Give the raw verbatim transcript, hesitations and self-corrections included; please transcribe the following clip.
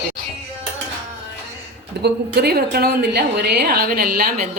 ഇതിപ്പോൾ കുക്കറി വെക്കണമെന്നില്ല, ഒരേ അളവിനെല്ലാം വെന്ത്.